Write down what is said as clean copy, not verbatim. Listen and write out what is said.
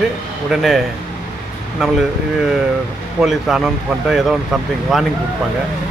உடனே நம்மளுக்கு police announce பண்ணிட்டு ஏதோ ஒன்று சம்திங் வார்னிங் கொடுப்பாங்க.